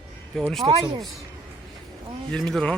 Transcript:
Bir 13.99. Hayır. 20 lira.